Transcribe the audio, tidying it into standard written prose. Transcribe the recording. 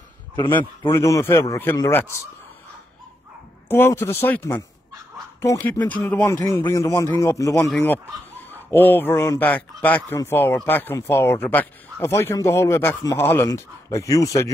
Do you know what I mean? They're only doing a favour, they're killing the rats. Go out to the site, man. Don't keep mentioning the one thing, bringing the one thing up and the one thing up. Over and back, back and forward, back and forward, and back. If I came the whole way back from Holland, like you said,